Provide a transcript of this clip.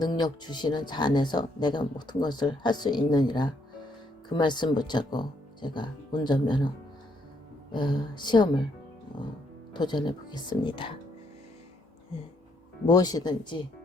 능력 주시는 자 안에서 내가 모든 것을 할 수 있느니라. 그 말씀 붙잡고 제가 운전면허 시험을 도전해 보겠습니다. 무엇이든지.